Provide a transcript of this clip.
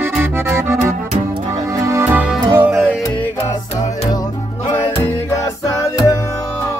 No me digas adiós, no me digas adiós.